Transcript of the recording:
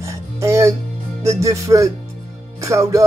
and the different